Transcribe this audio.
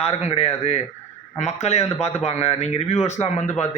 யாருக்கும் கிடையாது, மக்களே வந்து பார்த்துப்பாங்க. நீங்கள் ரிவ்யூவர்ஸ்லாம் வந்து.